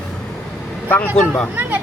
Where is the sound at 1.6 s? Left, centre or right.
Right.